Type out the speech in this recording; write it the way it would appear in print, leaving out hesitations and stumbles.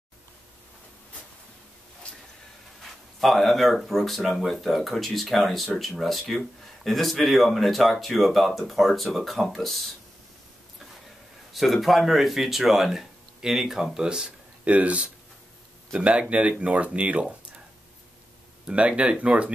Hi, I'm Eric Brooks and I'm with Cochise County Search and Rescue. In this video I'm going to talk to you about the parts of a compass. So the primary feature on any compass is the magnetic north needle. The magnetic north